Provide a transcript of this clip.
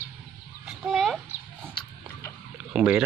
Không bế.